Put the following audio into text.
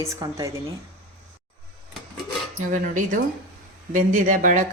ಬೇಯಿಸ್ಕೊತಾ ಇದ್ದೀನಿ. ಇವಾಗ ನೋಡಿ, ಇದು ಬೆಂದಿದೆ.